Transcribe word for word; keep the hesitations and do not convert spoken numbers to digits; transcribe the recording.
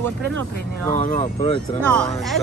Vuoi prenderlo, prendilo. No, no, però è tre e novanta. No, è.